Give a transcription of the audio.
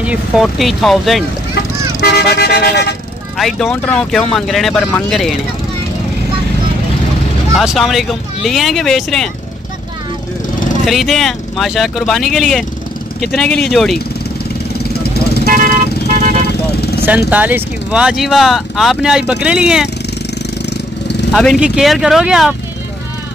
Ji 40,000, but I don't know क्यों मांग रहे हैं, पर मांग रहे हैं। अस्सलाम वालेकुम। लिए हैं कि बेच रहे हैं? खरीदे हैं माशा कुर्बानी के लिए। कितने के लिए जोड़ी? 47 की। वाह जी वाह, आपने आज बकरे लिए हैं, अब इनकी केयर करोगे आप?